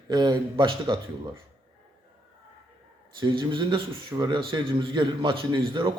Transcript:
başlık atıyorlar. Seyircimizin de suçu var ya. Seyircimiz gelir maçını izler o.